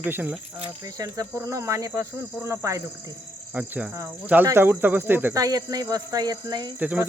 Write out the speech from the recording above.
पेशंटला? पेशंटचं पूर्ण मानेपासून पूर्ण पाय दुखते. अच्छा. हा, चालता उठता बसता येतं का? उठता येत नाही, बसता येत नाही. त्याच्यामुळे.